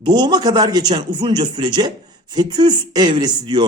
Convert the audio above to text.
Doğuma kadar geçen uzunca sürece fetüs evresi diyor.